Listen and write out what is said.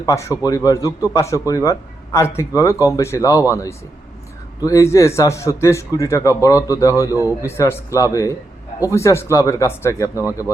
500 পরিবার যুক্ত, 500 পরিবার আর্থিকভাবে কম বেশি লাভবান হয়েছে। তো এই যে 423 কোটি টাকা বরাদ্দ দেওয়া হলো অফিসার্স ক্লাবে, অফিসার্স ক্লাবের কাজটা কি আপনি আমাকে বলেন?